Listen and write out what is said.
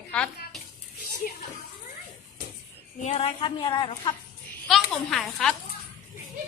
ครับ มีอะไรครับ มีอะไรหรอครับ กล้องผมหายครับ